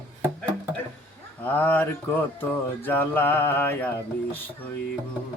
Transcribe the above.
আর কত জ্বালায় আমি সইব।